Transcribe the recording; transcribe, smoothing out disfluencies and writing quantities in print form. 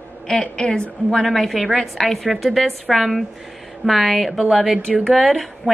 It is one of my favorites. I thrifted this from my beloved Do Good.